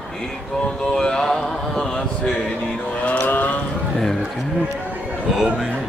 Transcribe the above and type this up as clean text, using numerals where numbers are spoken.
There we go.